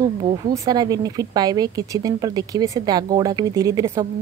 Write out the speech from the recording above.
ବହୁତ ସାରା ବେନିଫିଟ୍ ପାଇବେ। କିଛି ଦିନ ପରେ ଦେଖିବେ, ସେ ଦାଗ ଗୁଡ଼ାକ ବି ଧୀରେ ଧୀରେ ସବୁ।